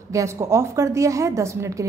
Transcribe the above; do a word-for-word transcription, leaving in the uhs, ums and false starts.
Gas को of कर दिया है। दस मिनट के लिए।